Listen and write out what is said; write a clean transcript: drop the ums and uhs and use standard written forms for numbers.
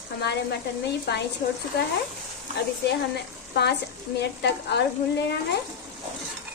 हमारे मटन में ये पानी छोड़ चुका है। अब इसे हमें 5 मिनट तक और भून लेना है।